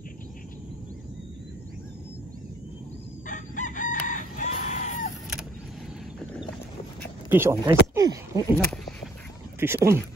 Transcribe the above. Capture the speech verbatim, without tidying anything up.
Fish on, guys. Mm, ina. Fish on.